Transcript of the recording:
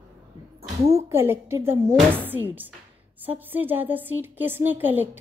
Who collected the most seeds? सबसे ज़्यादा seed किसने कलेक्ट